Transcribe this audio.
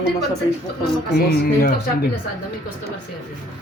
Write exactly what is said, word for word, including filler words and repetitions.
Hindi, pag sa TikTok naman kasi, Mm, yeah, TikTok, Shopee, hindi. Lazada, may customer service.